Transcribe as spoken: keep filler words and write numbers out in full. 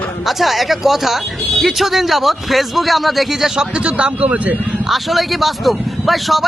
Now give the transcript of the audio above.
আচ্ছা, একটা কথা, কিছুদিন যাবৎ ফেসবুকে আমরা দেখি যে সবকিছুর দাম কমেছে, আসলে কি বাস্তব ভাই? সবাই।